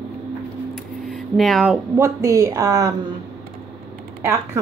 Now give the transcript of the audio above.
Now, what the outcome